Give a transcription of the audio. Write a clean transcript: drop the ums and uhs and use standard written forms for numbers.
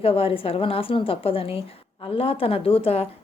ఇక వారి సర్వనాశనం తప్పదని అల్లా తన దూత.